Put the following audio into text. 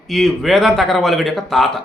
ఈ వేదాంత్ అగర్వాల్ గడి యొక్క తాత.